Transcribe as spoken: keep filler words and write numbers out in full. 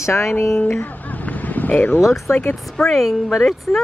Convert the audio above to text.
Shining. It looks like it's spring, but it's not.